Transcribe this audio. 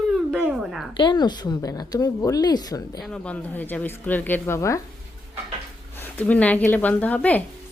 শুনবেও না। কেন শুনবে না? তুমি বললেই শুনবে। কেন বন্ধ হয়ে যাবে স্কুলের গেট বাবা? তুমি না গেলে বন্ধ হবে?